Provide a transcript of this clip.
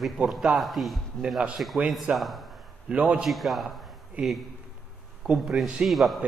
Riportati nella sequenza logica e comprensiva.